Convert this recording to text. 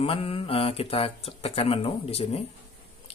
Teman, kita tekan menu di sini.